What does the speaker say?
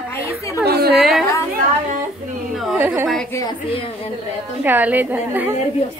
Ahí sí no. Sí. No, lo que pasa es que así en reto. Cabalita. Nerviosa.